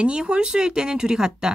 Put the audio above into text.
n이 홀수일 때는 둘이 같다.